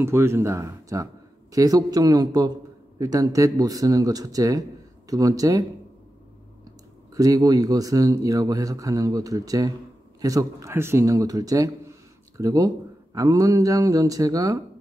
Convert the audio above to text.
보여준다. 자, 계속적 용법. 일단 that 못 쓰는 거 첫째. 두 번째, 그리고 이것은 이라고 해석하는 거 둘째. 해석할 수 있는 거 둘째. 그리고 앞문장 전체가.